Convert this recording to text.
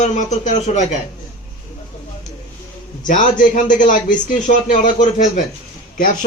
মাত্র 1300 টাকায়। যার যেখান থেকে লাগবে স্ক্রিনশট নিয়ে অর্ডার করে ফেলবেন। ক্যাপশন।